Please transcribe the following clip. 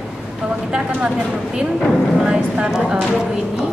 Bahwa kita akan latihan rutin mulai start minggu ini.